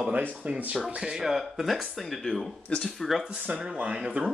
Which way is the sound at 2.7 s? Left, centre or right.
Left.